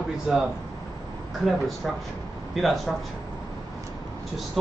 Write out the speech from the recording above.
With a clever structure, data structure, to store.